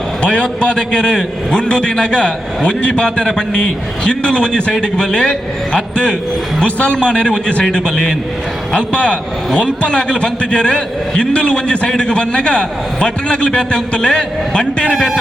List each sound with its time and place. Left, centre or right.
0.2 s a man's voice: left